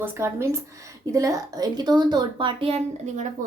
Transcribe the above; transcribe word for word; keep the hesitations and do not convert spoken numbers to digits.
Card means ഇതിൽ എനിക്ക് തോന്നുന്നു third party and നിങ്ങളുടെ.